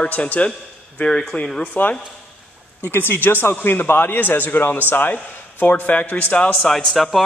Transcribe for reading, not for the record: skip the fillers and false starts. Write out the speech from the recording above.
Tinted, very clean roofline. You can see just how clean the body is as we go down the side. Ford factory style side step bar.